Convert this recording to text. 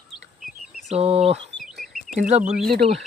So ఇందులో బుల్లి.